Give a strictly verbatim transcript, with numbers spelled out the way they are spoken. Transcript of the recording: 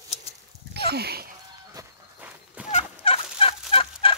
Okay.